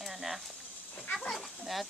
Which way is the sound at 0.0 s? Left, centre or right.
Centre.